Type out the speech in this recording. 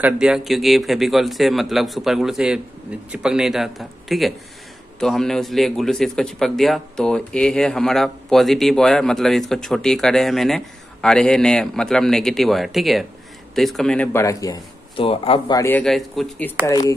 कर दिया, क्योंकि फेविकॉल से मतलब सुपर ग्लू से चिपक नहीं रहा था, ठीक है। तो हमने उसलिए ग्लू से इसको चिपक दिया। तो ये है हमारा पॉजिटिव वायर, मतलब इसको छोटी करे है मैंने, और ये है मतलब नेगेटिव वायर, ठीक है। तो इसको मैंने बड़ा किया है। तो अब बारी है गाइस कुछ इस तरह की।